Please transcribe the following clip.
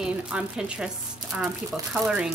On Pinterest, people coloring.